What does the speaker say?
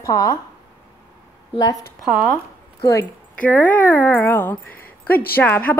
Paw. Left paw. Good girl. Good job. How